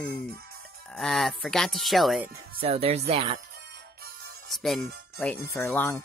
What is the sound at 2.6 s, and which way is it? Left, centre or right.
Speech, right.